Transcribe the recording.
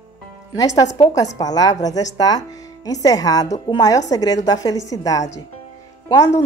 Nestas poucas palavras está encerrado o maior segredo da felicidade. Quando